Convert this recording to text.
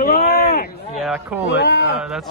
Relax! Yeah, cool it. That's